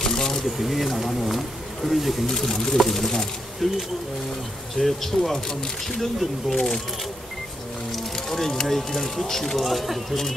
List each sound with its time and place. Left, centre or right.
0.0 s a sound: centre
0.6 s speech: centre
2.2 s speech: centre
5.5 s speech: centre
7.9 s speech: centre
9.7 s speech: centre